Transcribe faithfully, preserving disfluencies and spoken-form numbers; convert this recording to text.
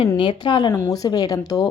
నేత్రాలను మూసివేయడంతో.